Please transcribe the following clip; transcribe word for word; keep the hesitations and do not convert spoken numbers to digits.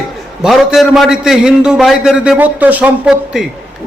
ভারতের মাটিতে হিন্দু ভাইদের দেবত্ব সম্পত্তি।